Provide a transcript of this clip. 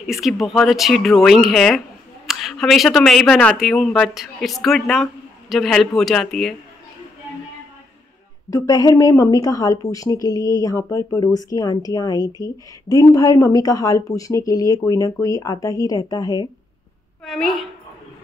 इसकी बहुत अच्छी ड्राइंग है। हमेशा तो मैं ही बनाती हूँ, but it's good ना जब हेल्प हो जाती है। दोपहर में मम्मी का हाल पूछने के लिए यहाँ पर पड़ोस की आंटियाँ आई थी। दिन भर मम्मी का हाल पूछने के लिए कोई ना कोई आता ही रहता है। मम्मी।